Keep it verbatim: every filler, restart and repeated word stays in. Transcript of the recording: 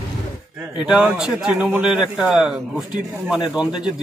এটা হচ্ছে তৃণমূলের একটা গোষ্ঠী, মানে দ্বন্দ্বে যে।